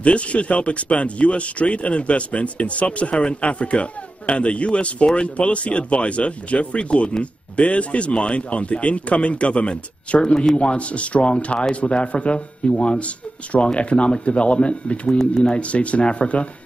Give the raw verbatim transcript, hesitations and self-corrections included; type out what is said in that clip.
This should help expand U S trade and investments in sub-Saharan Africa. And the U S foreign policy advisor, Jeffrey Gordon, bears his mind on the incoming government. Certainly he wants strong ties with Africa. He wants strong economic development between the United States and Africa.